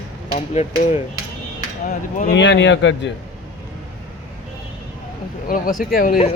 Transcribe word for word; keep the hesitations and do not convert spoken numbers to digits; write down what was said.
Complete તો. અહીંયા ને અહીંયા કરજે. ઓલો પછી કે ઓલી.